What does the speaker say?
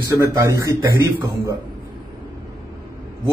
जिसे मैं तारीखी तहरीफ कहूंगा, वो।